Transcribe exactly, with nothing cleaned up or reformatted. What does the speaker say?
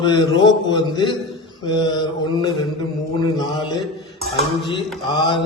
ஒரு ரோக்கு வந்து ஒன்று, ரெண்டு, மூணு, நாலு, அஞ்சு, ஆறு.